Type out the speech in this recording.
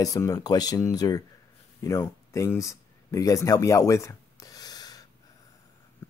Some questions or, you know, things maybe you guys can help me out with.